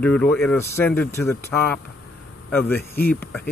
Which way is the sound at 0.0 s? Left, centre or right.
Centre.